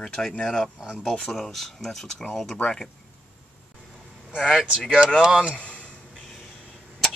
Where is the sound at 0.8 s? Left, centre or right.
Centre.